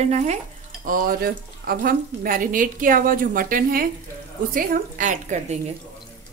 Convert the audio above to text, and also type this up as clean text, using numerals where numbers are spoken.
करना है। और अब हम मैरिनेट किया हुआ जो मटन है उसे हम ऐड कर देंगे।